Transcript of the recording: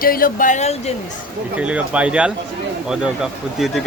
এটা হইলো ভাইরাল জিনিস। এটা হইলো ভাইরাল। ও দেখউক্কা, ফুতি উতি।